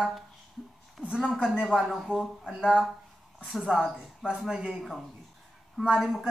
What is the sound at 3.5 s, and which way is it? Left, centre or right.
A man's voice, centre.